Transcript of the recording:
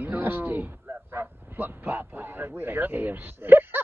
Nasty. Fuck Popeyes. We at KFC.